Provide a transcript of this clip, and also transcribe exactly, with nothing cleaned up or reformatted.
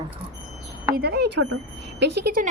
ভিতরে এই ছোট, বেশি কিছু।